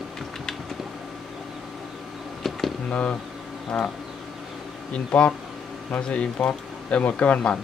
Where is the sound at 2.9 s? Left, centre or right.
Left.